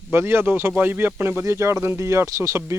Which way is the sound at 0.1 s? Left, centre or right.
Right.